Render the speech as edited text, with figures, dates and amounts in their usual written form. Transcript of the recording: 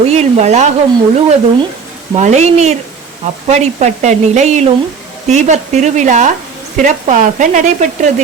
கோயில் வளாகம் முழுவதும் மழைநீர். அப்படிப்பட்ட நிலையிலும் தீபத் திருவிழா சிறப்பாக நடைபெற்றது.